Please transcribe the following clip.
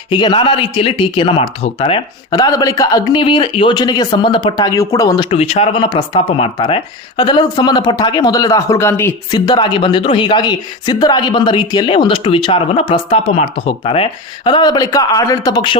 ಹೀಗೆ ನಾನಾ ರೀತಿಯಲ್ಲಿ ಟೀಕೆಯನ್ನು ಮಾಡ್ತಾ ಹೋಗ್ತಾರೆ. ಅದಾದ ಬಳಿಕ ಅಗ್ನಿವೀರ್ ಯೋಜನೆಗೆ ಸಂಬಂಧಪಟ್ಟ ಹಾಗೆಯೂ ಕೂಡ ಒಂದಷ್ಟು ವಿಚಾರವನ್ನು ಪ್ರಸ್ತಾಪ ಮಾಡ್ತಾರೆ. ಅದೆಲ್ಲದಕ್ಕೆ ಸಂಬಂಧಪಟ್ಟ ಹಾಗೆ ಮೊದಲೇ ರಾಹುಲ್ ಗಾಂಧಿ ಸಿದ್ಧರಾಗಿ ಬಂದಿದ್ರು. ಹೀಗಾಗಿ ಸಿದ್ಧರಾಗಿ ಬಂದ ರೀತಿಯಲ್ಲೇ ಒಂದಷ್ಟು ವಿಚಾರವನ್ನು ಪ್ರಸ್ತಾಪ ಮಾಡ್ತಾ ಹೋಗ್ತಾರೆ. ಅದಾದ ಬಳಿಕ ಆಡಳಿತ ಪಕ್ಷ.